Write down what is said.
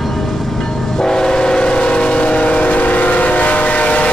(no speech)